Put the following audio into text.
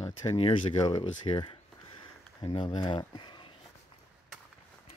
10 years ago it was here. I know that.